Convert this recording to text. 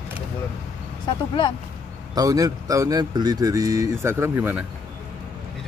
Satu bulan. Satu bulan. Tahunnya beli dari Instagram gimana?